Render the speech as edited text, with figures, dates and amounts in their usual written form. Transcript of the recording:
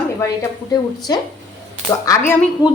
এবার এটা ফুটে উঠছে। তো আগে আমি